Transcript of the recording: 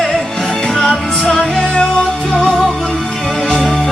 감사해요 두 분께.